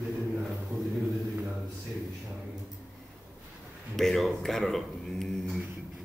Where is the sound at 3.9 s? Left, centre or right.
Centre.